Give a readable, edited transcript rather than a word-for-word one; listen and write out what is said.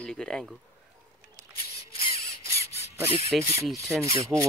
Really good angle. But it basically turns the horn.